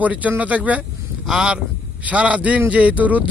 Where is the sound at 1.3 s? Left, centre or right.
Centre.